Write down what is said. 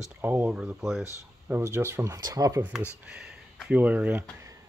Just all over the place. That was just from the top of this fuel area.